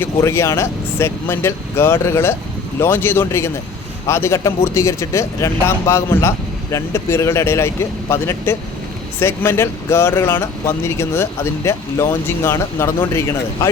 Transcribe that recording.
കുറുകെയാണ് segmental ഗേർഡറുകൾ launch ചെയ്തുകൊണ്ടിരിക്കുന്നത്. ആദ്യഘട്ടം പൂർത്തീകരിച്ചിട്ട് രണ്ടാം ഭാഗമുള്ള രണ്ട് പീറുകളുടെ ഇടയിലായിട്ട് 18 സെഗ്മെന്റൽ ഗേർഡറുകളാണ് വന്നിരിക്കുന്നത്. അതിന്റെ ലോഞ്ചിങ് ആണ് നടന്നുകൊണ്ടിരിക്കുന്നത്.